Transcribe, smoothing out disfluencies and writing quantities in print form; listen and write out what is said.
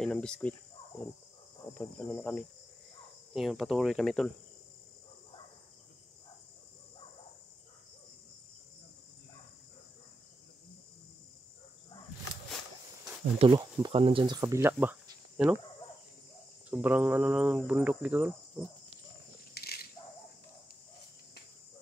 Ng biskwit. Yun. Kapag ano na kami. Ngayon, patuloy kami, tol. Ayun, tol, oh. Baka nandyan sa kabila ba? You know? Sobrang ano ng bundok dito, tol. Oh.